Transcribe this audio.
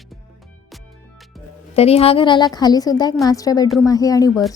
तरी ह्या घराला खालीसुद्धा एक मास्टर बेडरूम आहे आणि वर.